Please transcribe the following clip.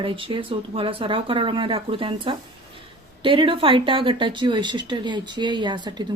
काढायची आहे. सो तुम्हाला सराव करावा लागणाऱ्या आकृत्यांचा. टेरिडोफायटा गटाची वैशिष्ट्य लिहायची आहे. यासाठी.